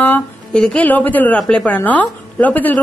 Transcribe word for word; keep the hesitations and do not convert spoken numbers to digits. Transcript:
இதுக்கு லோபித்தல் rule apply பண்ணணும். லோபித்தல்.